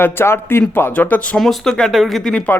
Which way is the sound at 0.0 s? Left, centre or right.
Left.